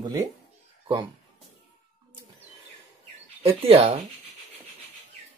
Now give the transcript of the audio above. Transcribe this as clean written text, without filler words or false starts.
বুলি ক'ম। এতিয়া।